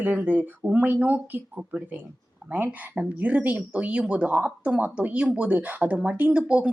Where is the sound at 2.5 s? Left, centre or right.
Right.